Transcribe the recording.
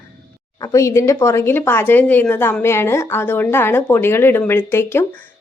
അപ്പോൾ ഇതിന്റെ പുറകിൽ പാചകം ചെയ്യുന്നത് അമ്മയാണ്. അതുകൊണ്ടാണ് പൊടികൾ ഇടുമ്പോഴത്തേക്കും.